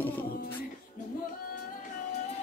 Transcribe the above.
No more.